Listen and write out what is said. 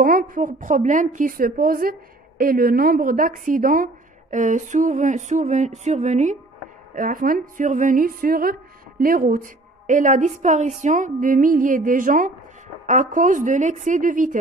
Grand problème qui se pose est le nombre d'accidents survenus sur les routes et la disparition de milliers de gens à cause de l'excès de vitesse.